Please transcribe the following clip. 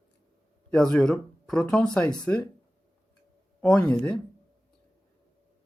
Yazıyorum. Proton sayısı 17.